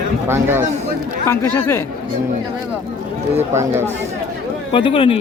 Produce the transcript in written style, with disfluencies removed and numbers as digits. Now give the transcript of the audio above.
পাঙ্গাস। পাঙ্কাশ আছে? এই যে পাঙ্গাস। কত করে নিল?